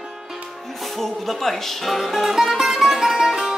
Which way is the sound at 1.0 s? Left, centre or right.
Centre.